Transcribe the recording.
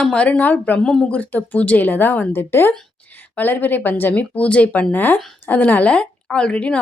மறுநாள் பிரம்ம முகூர்த்த பூஜையில் தான் வந்துட்டு வளர்பிறை பஞ்சமி பூஜை பண்ணேன். அதனால் ஆல்ரெடி நான்.